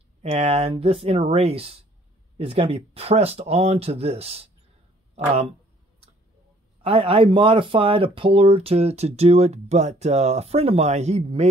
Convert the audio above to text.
And this inner race is going to be pressed onto this. I modified a puller to do it, but a friend of mine, he made